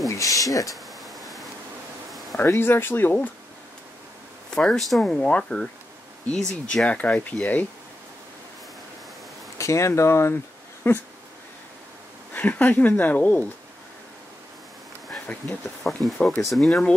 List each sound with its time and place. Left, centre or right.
0.1 s speech: left
1.0 s pink noise: centre
2.0 s a sound: centre
2.3 s speech: left
4.6 s speech: centre; by 7.6 s left
9.6 s speech: left
12.4 s speech: left
15.8 s speech: centre
16.2 s speech: centre
16.4 s speech: centre